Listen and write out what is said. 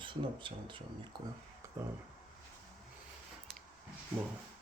수납장도 좀 있고요. 그다음 뭐.